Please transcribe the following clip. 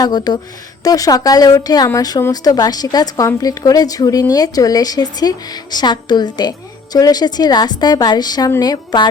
স্বাগত। তো সকালে উঠে আমার সমস্ত বাসি কাজ কমপ্লিট করে ঝুড়ি নিয়ে চলে এসেছি শাক তুলতে। চলে এসেছি রাস্তায়, বাড়ির সামনে।